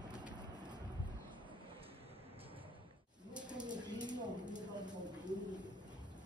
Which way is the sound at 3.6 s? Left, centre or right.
Centre.